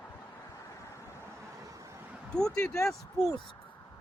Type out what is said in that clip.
Тут іде спуск.